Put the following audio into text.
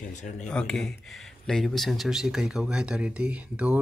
ꯑꯣꯀꯦ, ꯂꯩꯔꯤꯕ ꯁꯦꯟꯁꯔꯁꯤ ꯀꯔꯤ ꯀꯧꯒꯦ ꯍꯥꯏ ꯇꯥꯔꯗꯤ ꯗꯣꯔ।